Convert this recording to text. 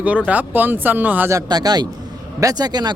গরুটা 55,000 টাকায় বেচা কেনা।